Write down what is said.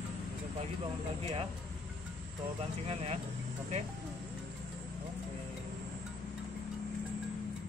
Besok pagi bangun pagi ya. Bawa bantingan ya. Oke? Oke.